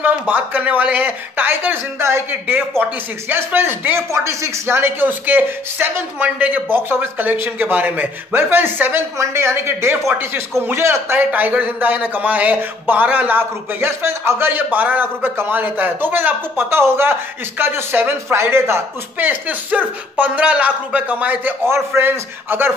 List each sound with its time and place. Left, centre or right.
0.0 s speech: right
2.0 s speech: right
2.8 s a man's voice: right
4.1 s speech: right
5.2 s a man's voice: right
9.2 s speech: right
11.1 s a man's voice: right
19.1 s speech: right
21.6 s a man's voice: right